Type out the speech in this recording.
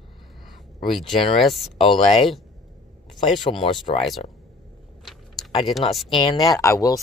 Regenerist Olay Facial Moisturizer. I did not scan that. I will